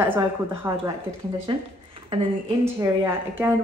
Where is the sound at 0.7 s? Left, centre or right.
Centre.